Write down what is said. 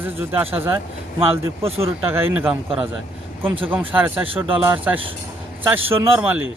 যদি আসা যায় মালদ্বীপ প্রচুর টাকা ইনকাম করা যায়, কমসে কম $450, 400 নর্মালি।